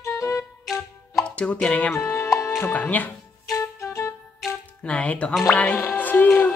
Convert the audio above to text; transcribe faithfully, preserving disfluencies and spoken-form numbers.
Chưa có tiền anh em ạ, thông cảm nhá. Này, tổ ong ra đi.